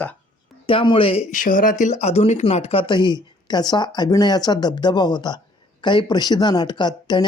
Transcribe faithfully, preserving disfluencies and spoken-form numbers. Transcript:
त्यामुळे शहरातील आधुनिक नाटकातही त्याचा अभिनयाचा दबदबा होता. काही प्रसिद्ध नाटकात त्याने.